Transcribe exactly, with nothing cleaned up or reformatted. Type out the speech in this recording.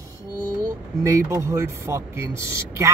Whole neighborhood fucking scout.